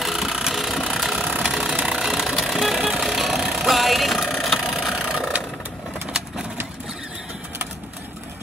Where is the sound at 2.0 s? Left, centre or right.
Centre.